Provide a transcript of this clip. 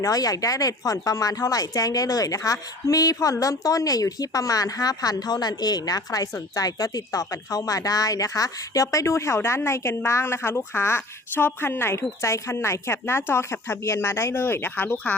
เนาะอยากได้เรทผ่อนประมาณเท่าไหร่แจ้งได้เลยนะคะ มีผ่อนเริ่มต้นเนี่ยอยู่ที่ประมาณ 5,000 เท่านั้นเองนะ ใครสนใจก็ติดต่อกันเข้ามาได้นะคะ เดี๋ยวไปดูแถวด้านในกันบ้างนะคะ ลูกค้าชอบคันไหนถูกใจคันไหนแคปหน้าจอแคปทะเบียนมาได้เลยนะคะ ลูกค้า